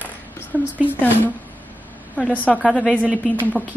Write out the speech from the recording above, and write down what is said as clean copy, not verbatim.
Estamos pintando. Olha só, cada vez ele pinta um pouquinho.